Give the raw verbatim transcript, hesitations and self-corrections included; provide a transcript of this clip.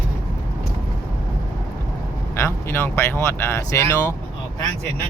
เอ้าพี่น้องไปฮอดอ่าเซโน ออกทางเส้นนั้น.